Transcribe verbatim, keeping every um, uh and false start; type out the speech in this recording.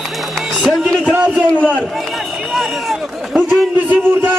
Sevgili Trabzonlular, bugün bizi burada